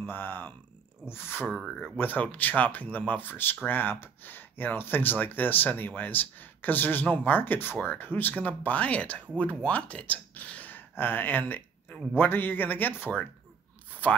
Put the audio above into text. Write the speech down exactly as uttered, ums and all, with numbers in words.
Um, for without chopping them up for scrap, you know, things like this anyways, 'cause there's no market for it. Who's gonna buy it? Who would want it? Uh, and what are you gonna get for it? Five.